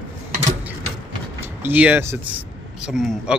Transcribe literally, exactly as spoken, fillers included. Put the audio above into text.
Yes, it's some